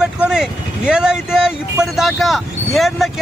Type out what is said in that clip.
పెట్టుకొని ఏదైతే ఇప్పటిదాకా ఏళ్ళ.